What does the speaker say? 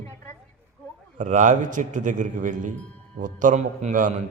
రావి చెట్టు దగ్గరికి వెళ్ళి ఉత్తరముఖంగా.